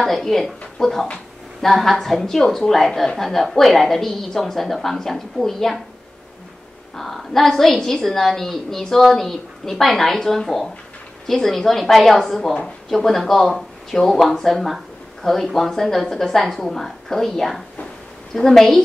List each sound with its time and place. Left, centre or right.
0.0 s a woman's voice: centre
7.0 s a woman's voice: centre